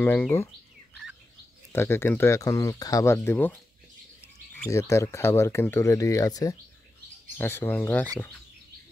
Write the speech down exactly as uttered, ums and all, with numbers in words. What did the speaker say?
Mango, তাকে কিন্তু এখন খাবার দিব, যে তার খাবার কিন্তু রেডি আছে। আসো ম্যাঙ্গো আসো।